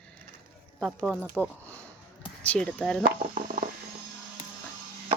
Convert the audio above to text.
പപ്പ വന്നപ്പോൾ പിച്ചിയെടുത്തായിരുന്നു.